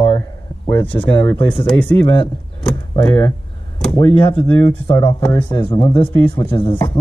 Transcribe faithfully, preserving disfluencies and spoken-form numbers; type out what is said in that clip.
Which is gonna replace this A C vent right here. What you have to do to start off first is remove this piece, which is this.